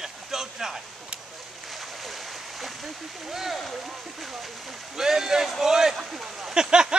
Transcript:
Don't die. Wave, big boy.